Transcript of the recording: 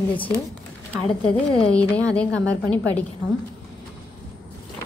இருந்துச்சு. அடுத்தது இதையும் அதையும் கம்பேர் பண்ணி படிக்கணும்.